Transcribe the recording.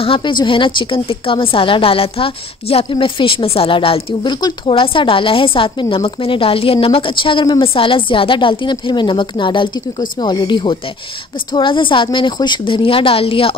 यहाँ पे जो है ना चिकन टिक्का मसाला डाला था, या फिर मैं फ़िश मसाला डालती हूँ, बिल्कुल थोड़ा सा डाला है। साथ में नमक मैंने डाल लिया। नमक अच्छा, अगर मैं मसाला ज़्यादा डालती ना फिर मैं नमक ना डालती क्योंकि उसमें ऑलरेडी होता है। बस थोड़ा सा साथ मैंने खुश्क धनिया डाल लिया।